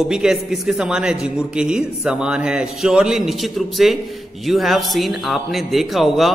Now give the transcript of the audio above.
भी किसके समान है? झिंगुर के ही समान है। श्योरली निश्चित रूप से, you have seen आपने देखा होगा।